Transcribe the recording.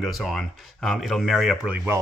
goes on, it'll marry up really well.